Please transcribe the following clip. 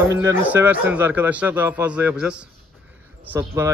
Tahminlerini severseniz arkadaşlar daha fazla yapacağız. Satılan